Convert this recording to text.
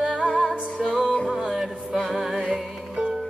Love so hard to find.